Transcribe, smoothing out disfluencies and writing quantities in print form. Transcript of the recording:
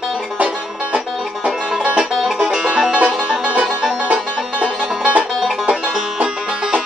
(no speech)